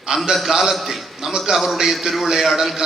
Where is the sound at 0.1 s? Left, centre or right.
Right.